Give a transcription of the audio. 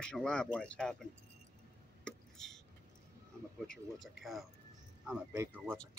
Lab why it's happening. I'm a butcher, what's a cow? I'm a baker, what's a